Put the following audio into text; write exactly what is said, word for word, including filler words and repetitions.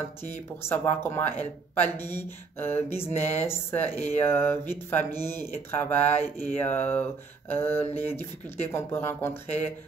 Pour savoir comment elle pallie euh, business et euh, vie de famille et travail et euh, euh, les difficultés qu'on peut rencontrer.